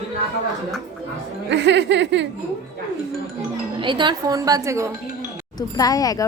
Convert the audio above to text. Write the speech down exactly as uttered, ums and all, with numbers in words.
এই তোমার ফোন বাজছে গো। তো প্রায় এগারো।